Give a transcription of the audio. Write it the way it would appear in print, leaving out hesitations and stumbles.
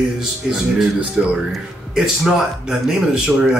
Is a new distillery. It's not the name of the distillery.